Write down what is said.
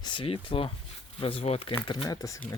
Світло, розводка інтернету, сигналізація.